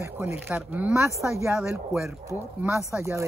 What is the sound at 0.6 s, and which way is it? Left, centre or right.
Speech, right.